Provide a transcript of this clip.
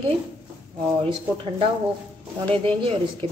और इसको ठंडा होने देंगे और इसके।